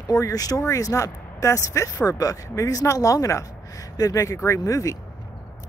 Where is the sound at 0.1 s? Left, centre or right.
Left.